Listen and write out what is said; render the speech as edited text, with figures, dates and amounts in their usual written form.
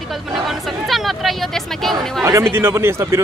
कल्पना गर्न सकिन्छ, नत्र यो देशमा केही हुनेवाला आगामी दिनमा पनि यस्ता।